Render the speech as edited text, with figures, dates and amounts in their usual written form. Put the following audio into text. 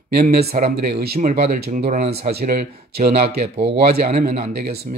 몇몇 사람들의 의심을 받을 정도라는 사실을 전하께 보고하지 않으면 안 되겠습니다.